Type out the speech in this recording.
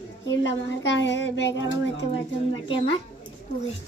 ये लमहर का है बैगन के बाद जौन बाटे हमार उहे।